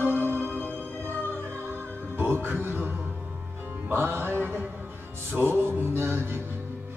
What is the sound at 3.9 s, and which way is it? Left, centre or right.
Music, right.